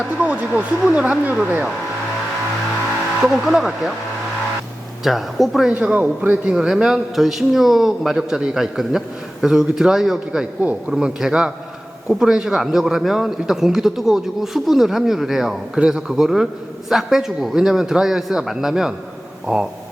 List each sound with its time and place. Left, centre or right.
0.2 s speech: centre
3.2 s a man's voice: centre
5.0 s a man's voice: centre
5.7 s a man's voice: centre
10.6 s speech: centre
10.9 s a man's voice: centre